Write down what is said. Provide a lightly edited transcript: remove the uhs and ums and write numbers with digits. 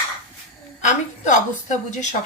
আমি কিন্তু অবস্থা বুঝে সব।